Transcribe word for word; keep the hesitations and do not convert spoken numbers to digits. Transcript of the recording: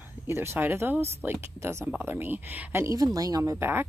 Either side of those, like, doesn't bother me. And even laying on my back,